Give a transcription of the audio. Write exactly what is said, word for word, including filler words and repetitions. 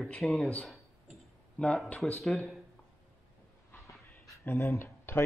Your chain is not twisted, and then tighten.